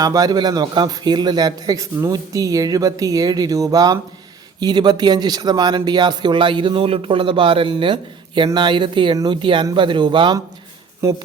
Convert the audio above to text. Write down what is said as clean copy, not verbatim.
വ്യാപാരി വില നോക്കാം. ഫീൽഡ് ലാറ്റക്സ് 177 രൂപ. 25% DRC ഉള്ള 200 ലിറ്ററുള്ള ബാരലിന് 8850 രൂപ.